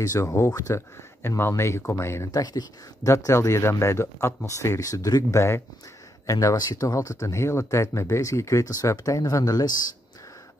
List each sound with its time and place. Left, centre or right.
0.0 s speech: left
1.5 s speech: left
2.3 s speech: left
6.2 s speech: left